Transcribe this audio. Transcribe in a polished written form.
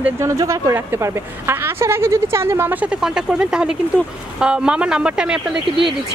জন্য জোগাড় করে রাখতে পারবে। আর আসার আগে যদি চান যে মামার সাথে কন্ট্যাক্ট করবেন, তাহলে কিন্তু মামার নাম্বারটা আমি আপনাদেরকে দিয়ে দিচ্ছি।